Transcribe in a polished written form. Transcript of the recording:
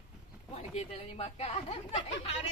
ಒಳಗೆ ಇದ್ದಾಳೆ ನಿಮ್ಮ ಅಕ್ಕ.